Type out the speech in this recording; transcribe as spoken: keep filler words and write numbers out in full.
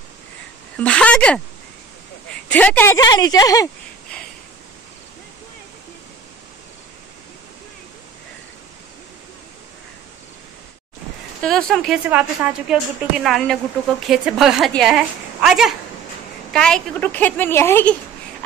भाग तो क्या जानी चाहिए। तो दोस्तों हम खेत से वापस आ चुके हैं। गुट्टू की नानी ने गुट्टू को खेत से भगा दिया है। आजा, कहा है कि गुट्टू खेत में नहीं आएगी।